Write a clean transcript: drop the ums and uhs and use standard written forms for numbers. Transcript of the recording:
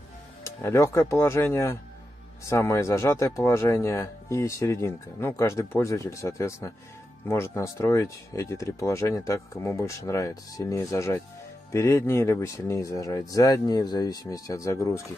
Легкое положение, самое зажатое положение и серединка. Ну, каждый пользователь, соответственно, может настроить эти три положения так, как ему больше нравится. Сильнее зажать передние, либо сильнее зажать задние, в зависимости от загрузки.